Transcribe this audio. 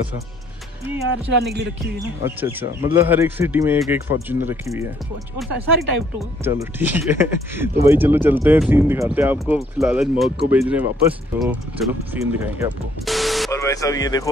था। ये यार चलाने के लिए रखी हुई है ना। अच्छा, मतलब हर एक सिटी में एक एक फॉर्च्यूनर रखी हुई है। और सारी टाइप 2 है। चलो ठीक है, तो भाई चलो चलते हैं, सीन दिखाते हैं आपको। फिलहाल आज मर्क को भेज रहे हैं वापस, तो चलो सीन दिखाएंगे आपको। और भाई साहब ये देखो।